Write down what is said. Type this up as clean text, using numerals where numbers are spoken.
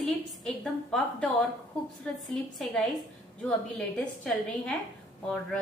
Sleeves एकदम puffed और खूबसूरत स्लीव्स है गाइस, जो अभी लेटेस्ट चल रही हैं। और